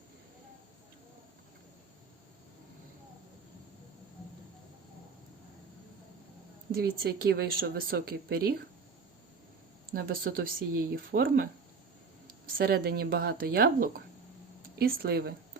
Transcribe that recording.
Дивіться, який вийшов високий пиріг на висоту всієї форми. Всередині багато яблук і сливи.